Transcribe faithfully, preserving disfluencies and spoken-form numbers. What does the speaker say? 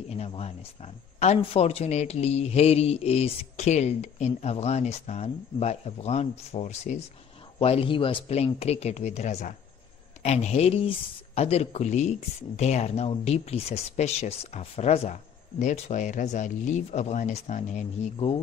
In Afghanistan. Unfortunately, Harry is killed in Afghanistan by Afghan forces while he was playing cricket with Raza. And Harry's other colleagues, they are now deeply suspicious of Raza. That's why Raza leave Afghanistan and he goes.